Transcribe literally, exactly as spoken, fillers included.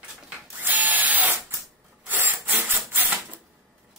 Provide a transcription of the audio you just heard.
(no speech)